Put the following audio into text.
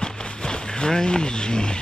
Crazy.